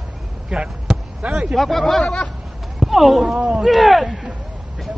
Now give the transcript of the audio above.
Qua qua qua. Oh, shit.